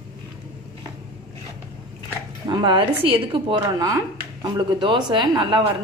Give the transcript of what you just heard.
நம்ம அரிசி எதுக்கு போடுறோன்னா நம்மளுக்கு தோசை நல்லா வரணும்.